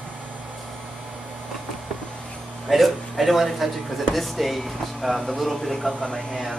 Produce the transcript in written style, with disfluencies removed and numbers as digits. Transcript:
I don't want to touch it because at this stage, the little bit of gunk on my hand.